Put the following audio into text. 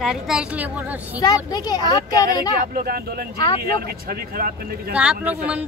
इसलिए बोल रहा हूँ। सर देखिए, आप कह रहे हैं ना आप लोग आंदोलन जीवी है, उनकी छवि खराब करने की। तो आप लोग।